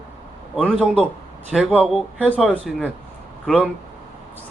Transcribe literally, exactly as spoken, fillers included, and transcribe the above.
어느 정도 제거하고 해소할 수 있는 그런.